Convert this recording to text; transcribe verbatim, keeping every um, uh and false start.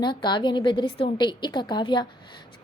కావ్యని బెదిరిస్తూ ఉంటే ఇక కావ్య.